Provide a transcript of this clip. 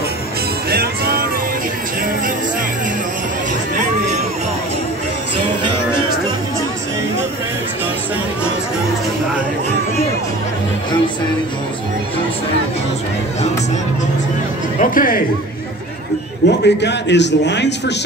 Bells are ringing, children singing, all is merry and bright. So hang your stockings and say your prayers, 'cause Santa Claus comes tonight. Here comes Santa Claus, here comes Santa Claus, right down Santa Claus Lane. Okay, what we've got is the lines for.